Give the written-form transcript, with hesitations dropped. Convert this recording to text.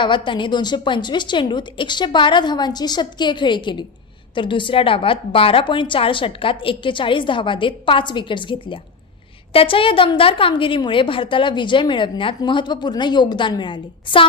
डावात त्याने 225 चेंडूत 112 धावांची शतकीय खेळी केली, तर दुसऱ्या डावात 12.4 षटकात 41 धावा देत 5 विकेट्स घेतल्या. त्याच्या या दमदार कामगिरीमुळे भारताला विजय मिळवण्यात महत्त्वपूर्ण योगदान मिळाले.